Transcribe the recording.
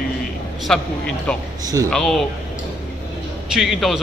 散步运动，然后去运动的时候。